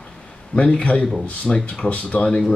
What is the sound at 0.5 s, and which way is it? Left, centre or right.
Speech, left.